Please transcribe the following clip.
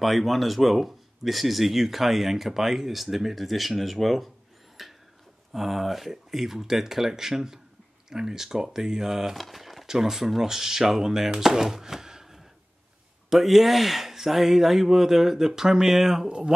Bay one as well. This is a UK Anchor Bay. It's limited edition as well. Evil Dead collection, and it's got the Jonathan Ross show on there as well. But yeah, they were the premier.